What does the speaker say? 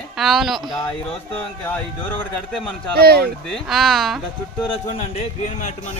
అవును. ఇంకా ఈ రోజుతో ఇంకా ఈ డోర్ ఒకటి కడితే మనం చాలా బాగుంటుంది. ఇంకా చుట్టూరా చూడండి గ్రీన్ మ్యాట్ మనం.